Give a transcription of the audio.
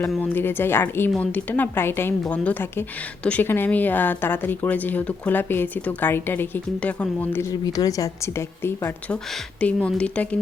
মন্দিরে যাই। আর এই মন্দিরটা না প্রায় টাইম বন্ধ থাকে, তো সেখানে আমি তাড়াতাড়ি করে যেহেতু খোলা পেয়েছি তো গাড়িটা রেখে কিন্তু এখন মন্দিরের ভিতরে যাচ্ছি, দেখতেই পারছো। তো এই মন্দিরটা কিন্তু।